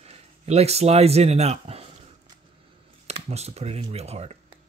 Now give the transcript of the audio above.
It like slides in and out. I must have put it in real hard.